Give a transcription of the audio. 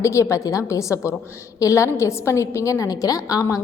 பண்டிகையை பற்றி தான் பேச போகிறோம். எல்லாரும் கெஸ் பண்ணியிருப்பீங்கன்னு நினைக்கிறேன். ஆமாங்க.